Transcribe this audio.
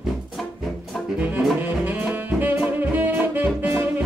(no speech)